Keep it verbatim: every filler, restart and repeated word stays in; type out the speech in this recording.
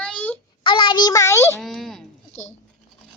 เอาลายนี้ไหม อืม โอเค